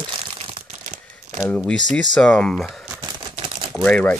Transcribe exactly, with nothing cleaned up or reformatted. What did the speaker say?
And we see some gray right.